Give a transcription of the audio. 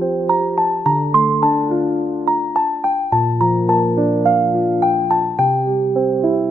(no speech)